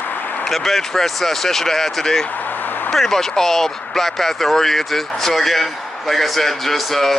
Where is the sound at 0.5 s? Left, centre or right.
Centre.